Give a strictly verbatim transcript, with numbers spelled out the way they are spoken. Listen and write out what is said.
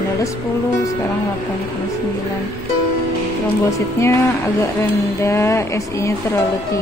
Lalu sepuluh, sekarang delapan koma sembilan. Trombositnya agak rendah, S I-nya terlalu tinggi.